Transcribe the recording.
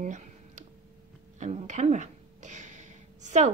I'm on camera. So